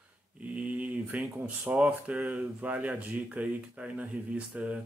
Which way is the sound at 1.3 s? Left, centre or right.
Centre.